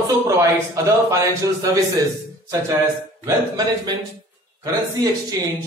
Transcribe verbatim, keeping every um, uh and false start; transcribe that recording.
Also provides other financial services such as wealth management, currency exchange.